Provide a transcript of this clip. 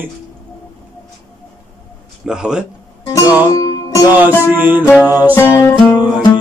لاحظت؟ دو دو سي لا صول.